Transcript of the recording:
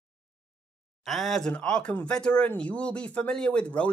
As an Arkham veteran, you will be familiar with rolling